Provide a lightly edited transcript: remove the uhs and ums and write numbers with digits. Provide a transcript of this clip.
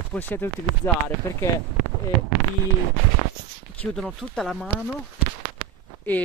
possiate utilizzare, perché vi chiudono tutta la mano. E